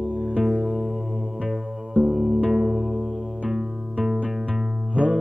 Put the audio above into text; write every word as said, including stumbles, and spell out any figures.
(no speech)